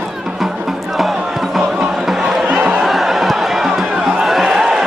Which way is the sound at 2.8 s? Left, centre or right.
Centre.